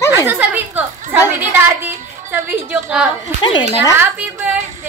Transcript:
Ano sasabihin ko? Sabi ni Daddy sa video ko. Dali na. Happy birthday.